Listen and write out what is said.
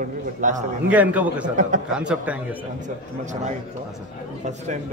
But ಲಾಸ್ಟಲ್ಲಿ ಹಂಗೆ ಅನ್ಕೋಬೇಕು sir, ಅದು ಕಾನ್ಸೆಪ್ಟೇ ಹಂಗೆ ಸರ್. ಕಾನ್ಸೆಪ್ಟ್ ತುಂಬ ಚೆನ್ನಾಗಿತ್ತು. First time.